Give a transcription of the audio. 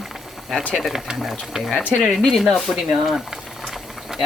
야채들을 다 넣어줄게요. 야채를 미리 넣어버리면.